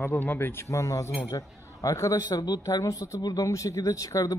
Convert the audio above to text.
Ne yapalım abi, ekipman lazım olacak. Arkadaşlar bu termostatı buradan bu şekilde çıkardım.